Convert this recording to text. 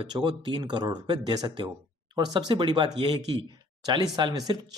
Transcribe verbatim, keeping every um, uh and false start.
बच्चों को तीन करोड़ रुपए दे सकते हो। और सबसे बड़ी बात यह है कि चालीस साल में सिर्फ।